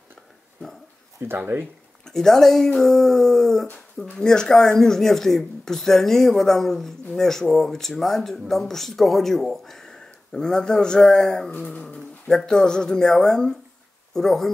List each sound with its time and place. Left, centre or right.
1.2 s speech: right
2.0 s speech: centre
11.8 s a sound: centre
12.4 s speech: centre